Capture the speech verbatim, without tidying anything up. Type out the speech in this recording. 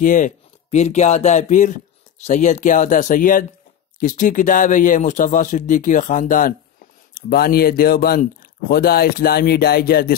ये पीर क्या होता है? पीर। सैयद क्या होता है? सैयद। किसकी किताब है ये? मुस्तफ़ा सिद्दीकी का ख़ानदान, बानी देवबंद, खुदा इस्लामी डाइजेस्ट।